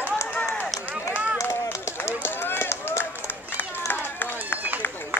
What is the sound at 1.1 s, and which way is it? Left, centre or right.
Run, right.